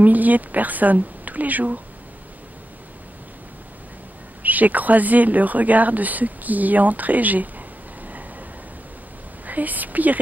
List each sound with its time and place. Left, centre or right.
0.0 s speech: right
4.4 s speech: right
9.5 s speech: right